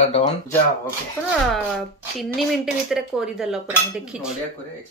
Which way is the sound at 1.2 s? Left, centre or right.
Centre.